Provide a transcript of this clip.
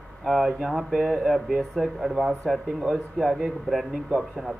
यहाँ पे basic, advance setting और इसके आगे एक ब्रांडिंग का ऑप्शन आता।